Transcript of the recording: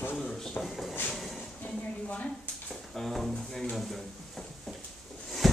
Folder of stuff. In here, do you want it? Hang on, Ben.